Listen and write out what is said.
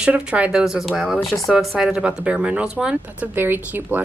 Should have tried those as well. I was just so excited about the bareMinerals one. That's a very cute blush.